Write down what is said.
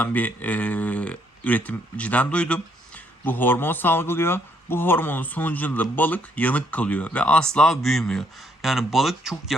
Bir üretimciden duydum. Bu hormon salgılıyor. Bu hormonun sonucunda da balık yanık kalıyor ve asla büyümüyor. Yani balık çok